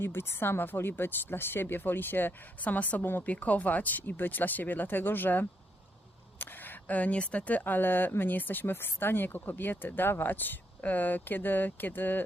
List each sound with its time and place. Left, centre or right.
0.0 s speech: left
3.0 s speech: left